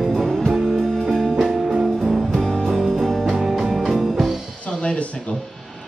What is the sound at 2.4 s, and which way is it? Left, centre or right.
Music, centre.